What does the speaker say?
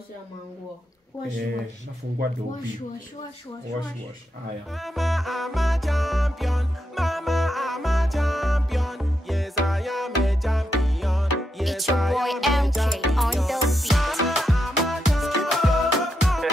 Manguo. Wash, wash. Nafungua dobi. Wash, wash, wash, wash, wash. Wash, wash. Haya. Mama, I'm a champion. Mama, I'm a champion. Yes, I am a champion. Yes, It's your boy I am a MK on the beat. Mama, I'm a champion.